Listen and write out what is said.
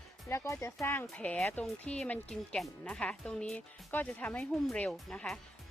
แล้วก็จะสร้างแผลตรงที่มันกินแก่นนะคะ ตรงนี้ก็จะทำให้หุ้มเร็วนะคะ